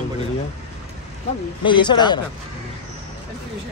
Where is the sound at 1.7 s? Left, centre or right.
Centre.